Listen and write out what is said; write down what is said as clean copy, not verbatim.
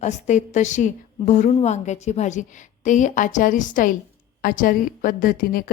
असते तशी भरून वांग्याची भाजी, तेही आचारी स्टाईल, आचारी पद्धतीने.